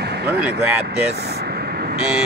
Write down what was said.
We're going to grab this and